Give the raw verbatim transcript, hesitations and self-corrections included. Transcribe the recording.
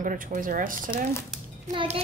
Go to Toys R Us today? No.